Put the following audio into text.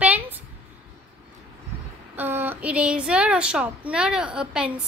Pens, eraser, a sharpener, a pencil.